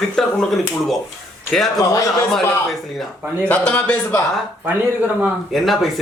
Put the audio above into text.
கிட்ட கொண்டு நீ புழுவோம். கேட்கும் போது ஆமா இல்லைன்னு பேசுனீங்கன்னா. சத்தமா பேசுப்பா. பண்ணிருக்கிறோமா. என்ன பேசு?